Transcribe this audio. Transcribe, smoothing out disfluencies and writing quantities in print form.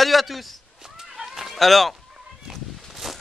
Salut à tous. Alors,